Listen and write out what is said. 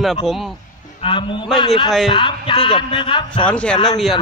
นะผม ไม่มีใครที่จะ สอนแคนนักเรียน